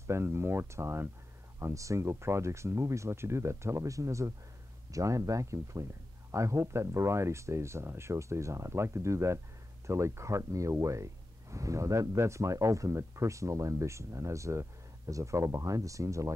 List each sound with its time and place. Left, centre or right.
0.0 s speech: right